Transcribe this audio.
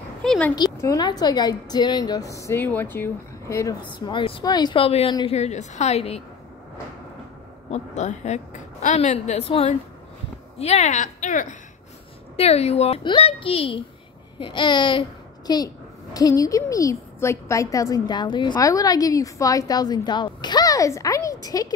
Hey, monkey. Don't act like I didn't just see what you hid of Smarty. Smarty's probably under here just hiding. What the heck? I'm in this one. Yeah. There you are. Monkey! Can you give me like $5,000? Why would I give you $5,000? 'Cause I need tickets.